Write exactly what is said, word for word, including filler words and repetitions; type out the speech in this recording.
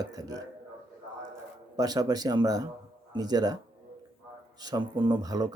থাকি। পাশাপাশি আমরা নিজেরা সম্পূর্ণ ভালো।